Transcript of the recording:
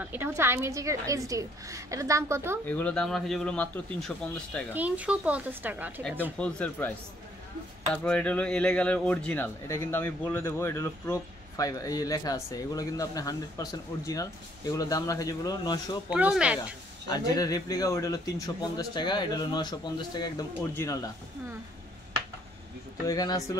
এটা হচ্ছে আইম্যাজিকের এইচডি। এটার দাম কত? এগুলো দাম রাখা যেগুলো মাত্র 350 টাকা। 350 টাকা, ঠিক আছে, একদম হোলসেল প্রাইস। তারপর এটা হলো এলেগালের অরিজিনাল, এটা কিন্তু আমি বলে দেবো, এটা হলো প্রো 5 এই লেখা আছে, এগুলো কিন্তু আপনি 100% অরিজিনাল। এগুলো দাম রাখা যেগুলো 950 টাকা। আর যেটা রেপ্লিকা ওইটা হলো 350 টাকা, এটা হলো 950 টাকা, একদম অরিজিনালটা। তো এখানে আসলে।